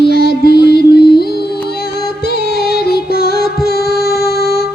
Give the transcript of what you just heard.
দিনিয়াতের কথা।